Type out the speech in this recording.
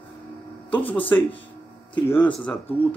Todos vocês, crianças, adultos,